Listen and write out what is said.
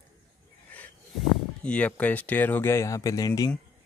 ये आपका स्टेयर हो गया, यहाँ पे लैंडिंग।